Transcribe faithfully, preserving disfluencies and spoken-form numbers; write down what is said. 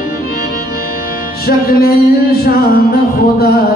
शक्ल शाम खुदा।